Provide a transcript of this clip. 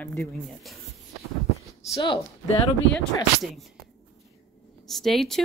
I'm doing it. So that'll be interesting. Stay tuned.